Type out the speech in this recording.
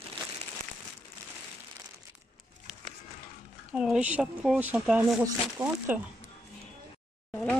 Alors les chapeaux sont à 1,50 €. Alors là,